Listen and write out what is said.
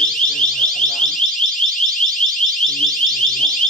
System will alarm. We use the remote.